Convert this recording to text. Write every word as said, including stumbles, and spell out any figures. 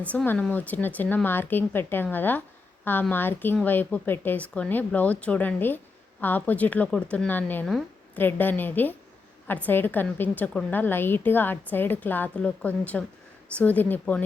మనము చిన్న చిన్న మార్కింగ్ పెట్టాం కదా, ఆ మార్కింగ్ వైపు పెట్టేసుకొని బ్లౌజ్ చూడండి ఆపోజిట్లో కుడుతున్నాను నేను. థ్రెడ్ అనేది అటు సైడ్ కనిపించకుండా లైట్గా అటు సైడ్ క్లాత్లో కొంచెం సూదిని పోని.